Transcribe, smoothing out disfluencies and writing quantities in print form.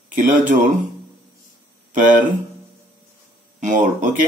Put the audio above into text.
Kilojoule per mole. Okay.